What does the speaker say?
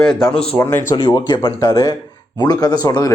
Dhanush one line சொல்லி okay பண்ணிட்டாரு. முழு கதை சொல்கிறது.